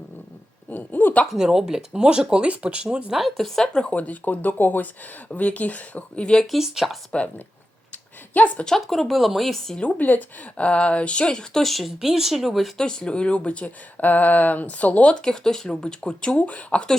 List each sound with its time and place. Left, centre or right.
0.7 s a sound: left
1.4 s speech: centre
3.2 s speech: centre
3.7 s speech: centre
6.5 s speech: centre
7.1 s a woman's voice: left
8.6 s speech: centre
10.0 s speech: left; by 12.8 s centre
12.8 s speech: centre